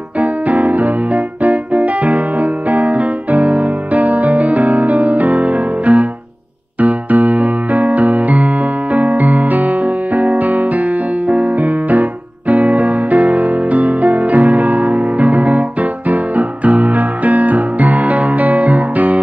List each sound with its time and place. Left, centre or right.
0.2 s music: right
6.8 s electric piano: right